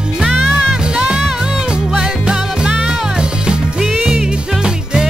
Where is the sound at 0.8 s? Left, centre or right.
Right.